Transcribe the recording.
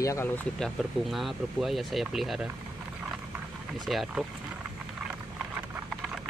Ya, kalau sudah berbunga, berbuah ya saya pelihara. Ini saya aduk.